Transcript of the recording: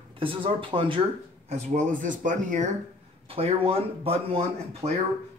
This is our plunger, as well as this button here. Player one, button one, and player